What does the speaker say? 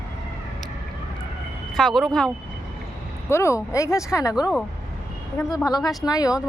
খাও গরু, খাও গরু। এই ঘাস খায় না গরু, এখানে তো ভালো ঘাস নাইও।